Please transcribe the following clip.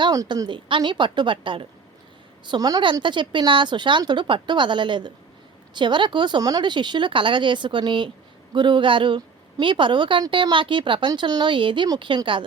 ఉంటుంది అని పట్టుబట్టాడు. సుమనుడు ఎంత చెప్పినా సుశాంతుడు పట్టు వదలలేదు. చివరకు సుమనుడి శిష్యులు కలగజేసుకుని, గురువుగారు, మీ పరువు కంటే మాకీ ప్రపంచంలో ఏదీ ముఖ్యం కాదు.